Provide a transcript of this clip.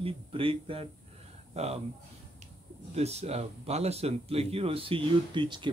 Break that this Balasant, like, you know, see, you teach.